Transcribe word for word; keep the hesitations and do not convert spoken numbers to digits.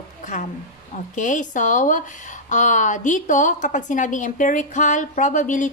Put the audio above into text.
Outcome. Okay, so uh, dito, kapag sinabing empirical probability,